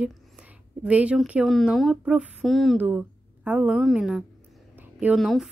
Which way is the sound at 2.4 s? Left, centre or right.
Centre.